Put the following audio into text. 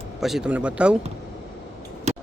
પછી તમને બતાવું.